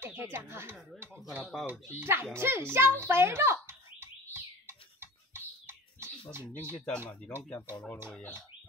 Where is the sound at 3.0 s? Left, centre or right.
Right.